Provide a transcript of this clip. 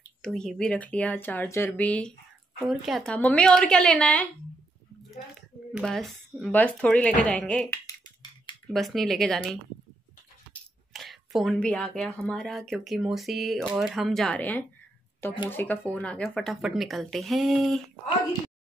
तो ये भी रख लिया, चार्जर भी। और क्या था मम्मी, और क्या लेना है? बस बस थोड़ी लेके जाएंगे, बस नहीं लेके जानी। फ़ोन भी आ गया हमारा, क्योंकि मौसी और हम जा रहे हैं, तो अब मौसी का फ़ोन आ गया, फटाफट निकलते हैं।